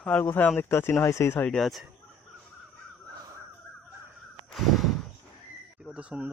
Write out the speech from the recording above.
আর কোথায় আম দেখতে পাচ্ছি না, হয় সেই সাইডে আছে। কত সুন্দর।